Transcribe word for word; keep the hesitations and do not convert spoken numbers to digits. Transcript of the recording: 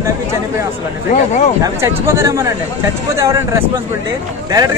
నవ్వి చనిపోయాం అసలు. నవ్వి చచ్చిపోతారేమోనండి, చచ్చిపోతే ఎవరండి రెస్పాన్సిబిలిటీ? డైరెక్ట్.